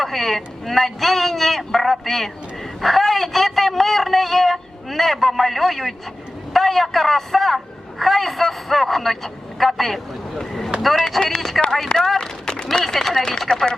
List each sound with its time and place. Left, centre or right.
0.0 s a man's voice: centre
11.0 s a man's voice: centre
11.3 s a man's voice: centre
13.5 s speech: left